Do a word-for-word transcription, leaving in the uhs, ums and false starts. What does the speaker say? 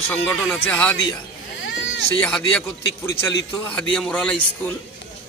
সংগঠন আছে হাদিয়া, সেই হাদিয়া কর্তৃক পরিচালিত হাদিয়া মোরালা স্কুল।